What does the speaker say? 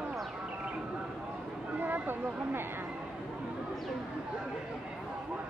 Nó tụi không mẹ.